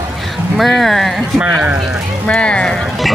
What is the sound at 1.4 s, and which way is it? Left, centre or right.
Speech, right.